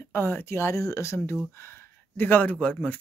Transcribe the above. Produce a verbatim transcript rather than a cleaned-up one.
Og de rettigheder, som du... Det kan godt være, du godt måtte.